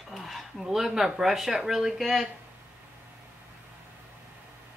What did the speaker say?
I'm gonna load my brush up really good.